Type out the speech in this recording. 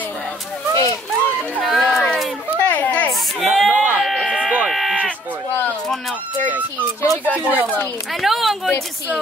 8, 9. Hey, hey. Noah, what's the score? What's your score? 12, 1-0. 13, 14. I know I'm going too slow.